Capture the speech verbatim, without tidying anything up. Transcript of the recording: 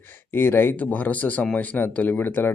ఈ రైతు భరోసా సంబంధించిన తొలి విడతల.